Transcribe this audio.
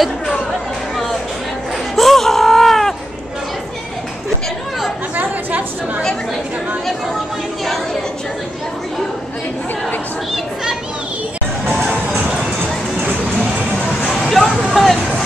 I'm rather attached to mine. Don't run!